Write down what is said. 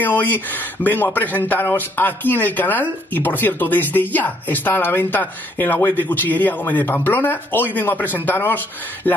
Hoy vengo a presentaros aquí en el canal, y por cierto, desde ya está a la venta en la web de Cuchillería Gómez de Pamplona. Hoy vengo a presentaros la